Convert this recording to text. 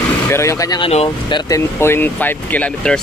Pero yung kanyang ano, 13.5 kilometers.